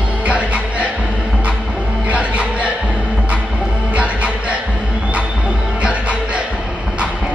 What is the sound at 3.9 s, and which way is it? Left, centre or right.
Music, right.